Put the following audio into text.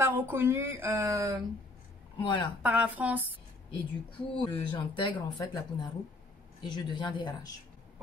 Pas reconnu Voilà. par la France. Et du coup, j'intègre en fait la Punaruu et je deviens DRH.